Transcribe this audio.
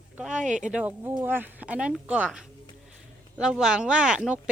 ใกล้ดอกบัว อันนั้นเกาะ ระหว่างว่านก